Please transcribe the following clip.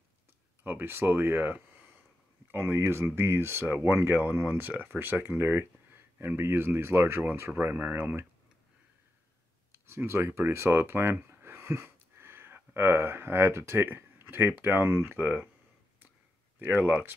I'll be slowly only using these 1 gallon ones for secondary, and be using these larger ones for primary only. Seems like a pretty solid plan. I had to tape down the airlocks.